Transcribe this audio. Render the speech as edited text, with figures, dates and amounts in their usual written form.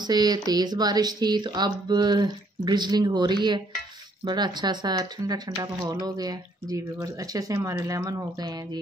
से तेज़ बारिश थी तो अब ड्रिजलिंग हो रही है। बड़ा अच्छा सा ठंडा ठंडा माहौल हो गया है जी। व्यूअर्स, अच्छे से हमारे लेमन हो गए हैं जी।